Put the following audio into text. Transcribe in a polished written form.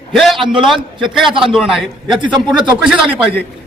हे आंदोलन शेतकऱ्याचं आंदोलन आहे, याची संपूर्ण चौकशी झाली पाहिजे.